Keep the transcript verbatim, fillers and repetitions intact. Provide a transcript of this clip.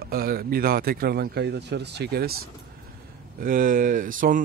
Bir daha tekrardan kayıt açarız, çekeriz. Ee, son.